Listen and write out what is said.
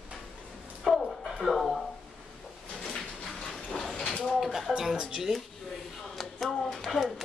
Fourth floor. Go back down to G. Doors closing.